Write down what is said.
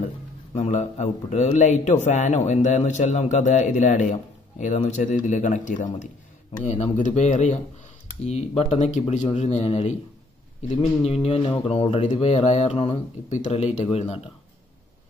നമ്മൾ ഔട്ട്പുട്ട് ലൈറ്റോ ഫാനോ എന്താണെന്ന് വെച്ചാൽ നമുക്കത് ഇതിൽ ആഡ് ചെയ്യാം. ഏതാണെന്ന് വെച്ചാൽ ഇതിൽ കണക്ട് ചെയ്താൽ മതി. നമുക്കിത് പെയർ ചെയ്യാം. ഈ ബട്ടൺ നെക്കി പിടിച്ചുകൊണ്ടിരുന്നതിനാൽ ഇത് മിന്നി മിന്നി തന്നെ നോക്കണം. ഓൾറെഡി ഇത് പെയറായ കാരണമാണ് ഇപ്പോൾ ഇത്ര ലൈറ്റൊക്കെ വരുന്നത് കേട്ടോ.